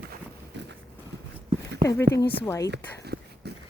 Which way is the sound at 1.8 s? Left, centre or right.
Centre.